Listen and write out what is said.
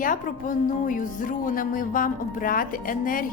Я пропоную з рунами вам обрати енергію.